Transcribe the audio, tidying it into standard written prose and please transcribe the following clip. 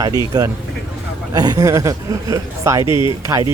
ายดีเกิน สายดีขายดี